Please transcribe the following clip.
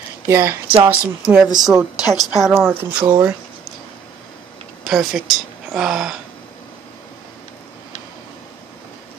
Yeah, it's awesome. We have this little text pad on our controller. Perfect.